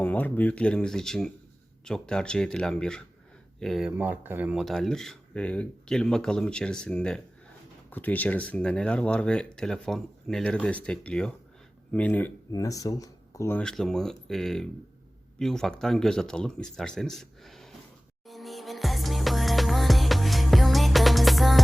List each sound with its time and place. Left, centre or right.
0.0 s speech: centre
18.3 s music: centre